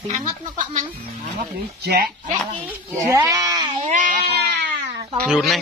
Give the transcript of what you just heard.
Anget no kok, Mang. Anget iki jek. Jek iki. Jek. Yo neh.